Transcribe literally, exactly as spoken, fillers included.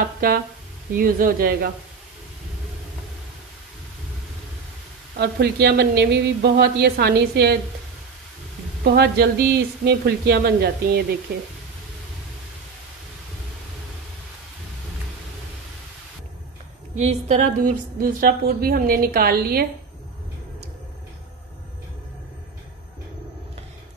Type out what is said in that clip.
आपका यूज़ हो जाएगा। और फुल्कियाँ बनने में भी बहुत ही आसानी से, बहुत जल्दी इसमें फुल्कियाँ बन जाती हैं। ये देखें, ये इस तरह दूर दूसरा पूर भी हमने निकाल लिए।